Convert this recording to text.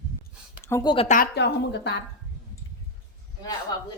ของกูก็ตัด จอของมึงก็ตัด ว่าพื้น